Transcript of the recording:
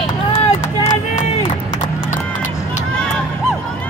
Good, Benny!